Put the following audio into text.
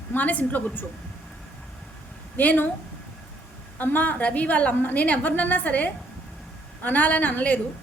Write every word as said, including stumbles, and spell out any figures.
మానేసి ఇంట్లో కూర్చో. నేను అమ్మ రవి వాళ్ళ అమ్మ, నేను ఎవరినన్నా సరే అనాలని అనలేదు.